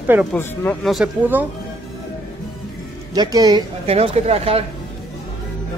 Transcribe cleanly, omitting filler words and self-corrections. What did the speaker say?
Pero pues no se pudo, ya que tenemos que trabajar.